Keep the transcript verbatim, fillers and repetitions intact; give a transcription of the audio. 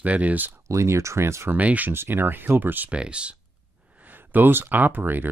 That is, linear transformations in our Hilbert space. Those operators